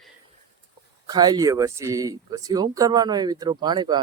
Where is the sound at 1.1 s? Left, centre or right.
Centre.